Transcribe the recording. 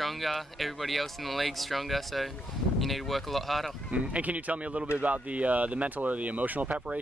Stronger, everybody else in the league's stronger, so you need to work a lot harder. And can you tell me a little bit about the mental or the emotional preparation?